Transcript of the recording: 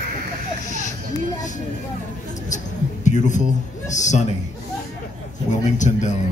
Beautiful, sunny Wilmington, Delaware.